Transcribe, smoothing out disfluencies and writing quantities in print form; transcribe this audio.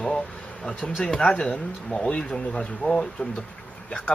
점성이 낮은 뭐 오일 종류 가지고 좀 더 약간.